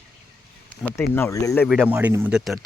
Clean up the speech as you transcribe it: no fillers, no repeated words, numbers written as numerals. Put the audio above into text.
ಮತ್ತು ಇನ್ನೂ ಒಳ್ಳೊಳ್ಳೆ ವೀಡಿಯೋ ಮಾಡಿ ನಿಮ್ಮ ಮುಂದೆ ತರ್ತೀನಿ.